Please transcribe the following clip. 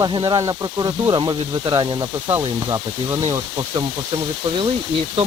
Генеральна прокуратура, ми від ветеранів написали їм запит, і вони от по всьому відповіли. І в тому.